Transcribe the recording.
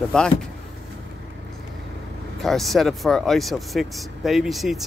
The back. Car set up for ISOFIX baby seats.